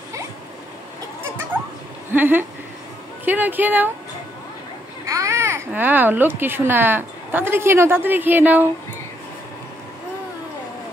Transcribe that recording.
খেয়ে নাও, খেয়ে নাও। হ্যাঁ লক্ষ্মী সোনা, তাড়াতাড়ি খেয়ে নাও, তাড়াতাড়ি খেয়ে নাও।